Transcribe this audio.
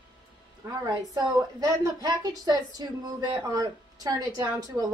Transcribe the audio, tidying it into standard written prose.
All right, so then the package says to move it on, turn it down to a